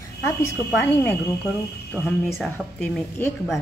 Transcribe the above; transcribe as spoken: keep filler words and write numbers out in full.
आप इसको पानी में ग्रो करो तो हमेशा हफ्ते में एक बार।